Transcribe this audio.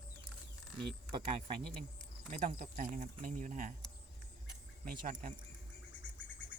มีประกายไฟนิดนึง ไม่ต้องตกใจนะครับ ไม่มีปัญหา ไม่ช็อตครับ